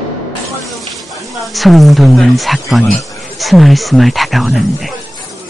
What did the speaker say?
소름 돋는 사건이 스멀스멀 다가오는데.